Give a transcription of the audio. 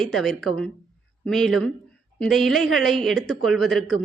தவிர்க்கவும். மேலும் இந்த இலைகளை எடுத்துக்கொள்வதற்கு.